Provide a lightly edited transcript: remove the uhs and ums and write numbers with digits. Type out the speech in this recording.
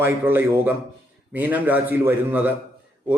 ആയിട്ടുള്ള യോഗം മീനം രാശിയിൽ വരുന്നത്.